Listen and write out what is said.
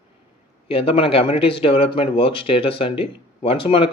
ఇదంతా మన communities development work status అండి. వన్స్ మనకు.